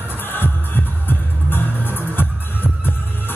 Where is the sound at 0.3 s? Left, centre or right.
Left.